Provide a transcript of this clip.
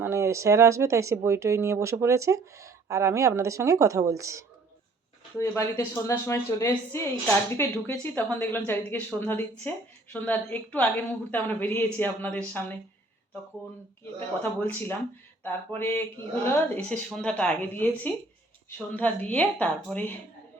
মানে স্যার আসবে, তাই সে বই টই নিয়ে বসে পড়েছে, আর আমি আপনাদের সঙ্গে কথা বলছি। তো এ বাড়িতে সন্ধ্যার সময় চলে এসেছি। এই কাকদ্বীপে ঢুকেছি, তখন দেখলাম চারিদিকে সন্ধ্যা দিচ্ছে। সন্ধ্যার একটু আগের মুহূর্তে আমরা বেরিয়েছি আপনাদের সামনে, তখন কি একটা কথা বলছিলাম। তারপরে কি হলো, এসে সন্ধ্যাটা আগে দিয়েছি। সন্ধ্যা দিয়ে তারপরে।